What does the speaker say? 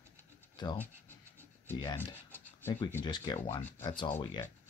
Till the end. I think we can just get one. That's all we get.